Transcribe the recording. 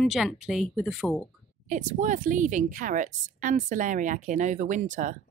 Gently with a fork. It's worth leaving carrots and celeriac in over winter.